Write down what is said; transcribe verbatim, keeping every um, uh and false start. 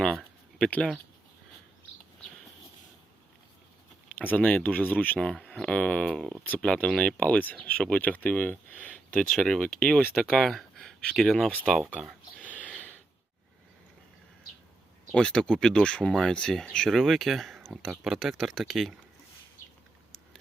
Петля. За неї дуже зручно е, цепляти в неї палець, щоб витягти той черевик. І ось така шкіряна вставка. Ось таку підошву мають ці черевики. Отак, протектор такий.